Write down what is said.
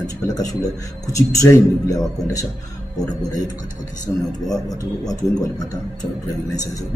Wanajipeleka shule kujitrain vile wa kuendesha bodaboda yetu katika Kisii, na watu wengi walipata driving license.